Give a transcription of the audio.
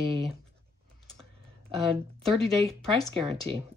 a 30-day price guarantee.